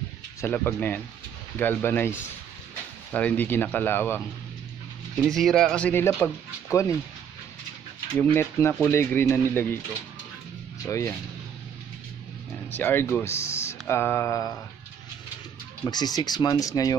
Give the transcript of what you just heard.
Sa lapag na yan. Galvanized. Para hindi kinakalawang. Sinisira kasi nila pag kon eh. Yung net na kulay green na nilagay ko. So ayan. Ayan. Si Argus. Magsi 6 months ngayon.